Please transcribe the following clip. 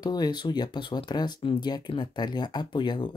Todo eso ya pasó atrás, ya que Natalia ha apoyado.